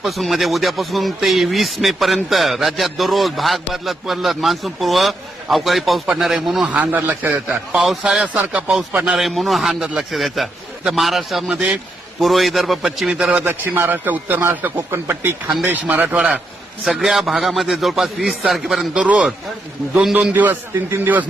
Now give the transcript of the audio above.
पासून म्हणजे उद्यापासून ते 20 मे पर्यंत राज्यात दररोज भाग बदलत बदलत मान्सून पूर्व अवकाळी पाऊस पडणार आहे, म्हणून हा अंदाज लक्षात घ्यायचा. पावसाळ्यासारखा पाऊस पडणार आहे, म्हणून हा अंदाज लक्षात घ्यायचा. तर महाराष्ट्रामध्ये पूर्व विदर्भ, पश्चिम विदर्भ, दक्षिण महाराष्ट्र, उत्तर महाराष्ट्र, कोकणपट्टी, खानदेश, मराठवाडा सगळ्या भागामध्ये जवळपास 20 तारखेपर्यंत दररोज दोन दोन दिवस, तीन तीन दिवस.